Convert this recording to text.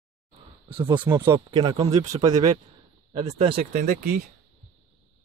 Se fosse uma pessoa pequena a conduzir, você pode ver a distância que tem daqui.